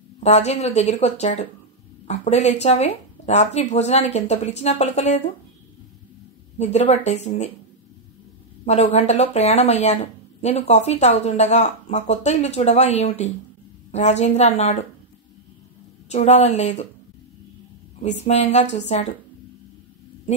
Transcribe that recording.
రాజేంద్ర దగ్గరికి వచ్చాడు. అప్పుడే లేచావే? రాత్రి భోజనానికి ఎంత పిలిచినా పలుకలేదు. నిద్ర పట్టేసింది. మరో గంటలో ప్రయాణమయ్యాను. నేను కాఫీ తాగుతుండగా మా కొత్త ఇల్లు చూడవా ఏమిటి? రాజేంద్ర అన్నాడు. చూడాలని లేదు. విస్మయంగా చూశాడు.